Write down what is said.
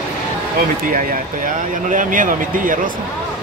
Oh, mi tía, ya, esto ya no le da miedo a mi tía, Rosa.